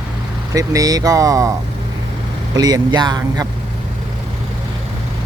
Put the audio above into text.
คลิปนี้ก็ เปลี่ยนยางครับ